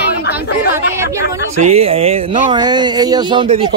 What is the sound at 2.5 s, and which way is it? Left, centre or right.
Speech, centre.